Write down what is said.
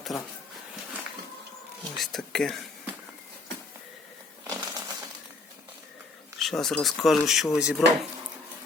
Ось таке. Зараз розкажу, що зібрав.